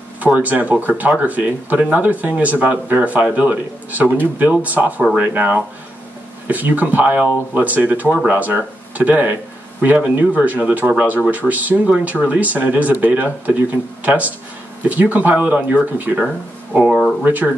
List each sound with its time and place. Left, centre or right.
0.2 s speech: centre
16.7 s speech: centre
17.2 s speech: right